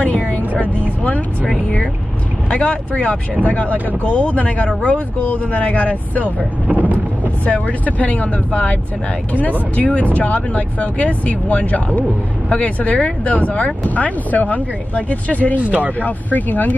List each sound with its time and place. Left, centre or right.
0.6 s speech: left
2.5 s speech: left
6.7 s vehicle: right
7.4 s speech: left
15.6 s speech: right
16.0 s speech: left